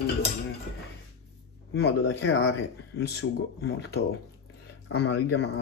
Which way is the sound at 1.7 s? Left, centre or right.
Left.